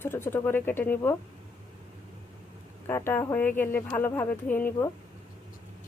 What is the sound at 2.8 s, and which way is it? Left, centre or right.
Speech, centre.